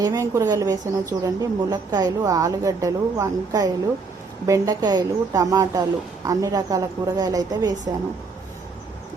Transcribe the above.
ఏమేం కూరగాయలు వేసానో చూడండి. ములక్కాయలు, ఆలుగడ్డలు, వంకాయలు, బెండకాయలు, టమాటాలు, అన్ని రకాల కూరగాయలు అయితే వేసాను.